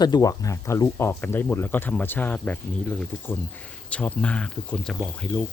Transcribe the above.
สะดวกนะทะลุออกกันได้หมดแล้วก็ธรรมชาติแบบนี้เลยทุกคนชอบมากทุกคนจะบอกให้โลก